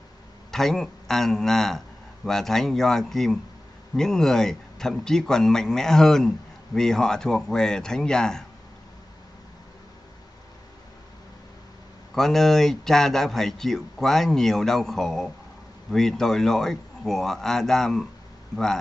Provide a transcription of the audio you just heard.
Thánh Anna và Thánh Gioakim, những người thậm chí còn mạnh mẽ hơn vì họ thuộc về Thánh gia. Con ơi, cha đã phải chịu quá nhiều đau khổ vì tội lỗi của Adam và.